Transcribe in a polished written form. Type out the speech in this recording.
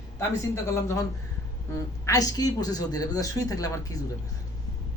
তা আমি চিন্তা করলাম যখন আজকেই পড়ছে সৌদি আরবে, শুয়ে থাকলে আমার কি জুড়ে।